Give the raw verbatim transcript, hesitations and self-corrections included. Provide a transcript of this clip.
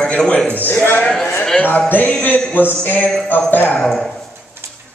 I get a witness? Now, David was in a battle.